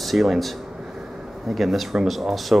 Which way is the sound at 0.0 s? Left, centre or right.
Centre.